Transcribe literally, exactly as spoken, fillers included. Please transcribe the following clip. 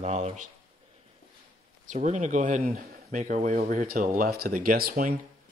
dollars. So we're gonna go ahead and make our way over here to the left to the guest wing.